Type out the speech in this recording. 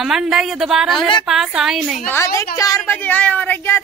घमंड है ये दोबारा मेरे पास आई नहीं। हाँ देख 4 बजे आए और।